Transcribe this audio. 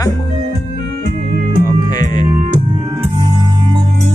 OK.